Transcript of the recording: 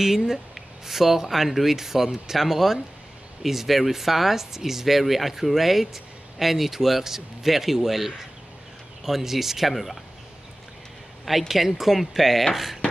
400 from Tamron is very fast, is very accurate, and it works very well on this camera. I can compare.